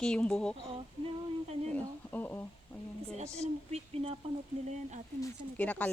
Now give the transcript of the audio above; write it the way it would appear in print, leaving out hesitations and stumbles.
Yung buhok. Oo, no, yung kanya, no? Oo. Ayan guys. Kasi ate, alam mo, pinapanot nila yan, ate, minsan.